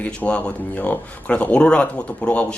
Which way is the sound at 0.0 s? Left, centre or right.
Left.